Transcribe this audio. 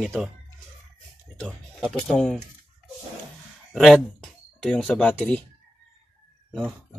Ito. Ito. Tapos tong red, ito yung sa battery, no?